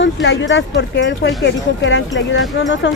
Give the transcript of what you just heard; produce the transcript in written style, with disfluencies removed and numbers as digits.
Tlayudas porque él fue el que dijo que eran tlayudas. No, no son.